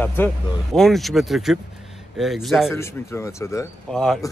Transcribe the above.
Doğru. 13 metreküp. Güzel. 83 bin kilometrede. Aa,